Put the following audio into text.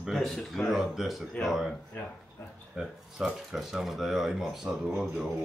10 KN. 10 KN. Ja. E, sačekaj samo da ja imam sad ovdje ovo.